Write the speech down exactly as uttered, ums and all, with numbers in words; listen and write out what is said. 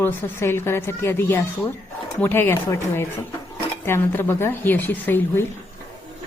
थोडंसं सैल करायसाठी आधी गॅसवर, मोठ्या गॅसवर ठेवायचं. त्यानंतर बघा, ही अशी सैल होईल.